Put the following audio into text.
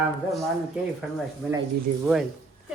આમ જો માનું કેવી ફરમાઈશ બનાવી દીધી બોલ.